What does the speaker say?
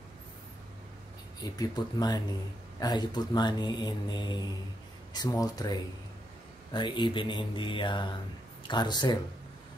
If you put money in a small tray, even in the carousel.